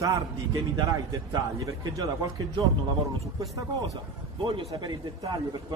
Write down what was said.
Sardi che mi darà i dettagli, perché già da qualche giorno lavorano su questa cosa. Voglio sapere i dettagli per